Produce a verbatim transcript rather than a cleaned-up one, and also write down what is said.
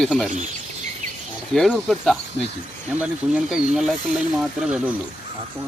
ദിവസം വരുന്നു. ഏഴ് ഉറുപ്പ് എടുത്താ ചോദിച്ചു. ഞാൻ പറഞ്ഞു, കുഞ്ഞനക്ക ഇങ്ങളേക്കുള്ളതിന് മാത്രമേ വില ഉള്ളൂ.